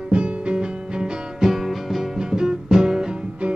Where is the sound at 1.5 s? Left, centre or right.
Centre.